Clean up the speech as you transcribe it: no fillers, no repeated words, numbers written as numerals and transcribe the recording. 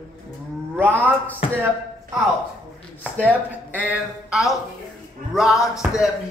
Rock step out. Step and out. Rock step.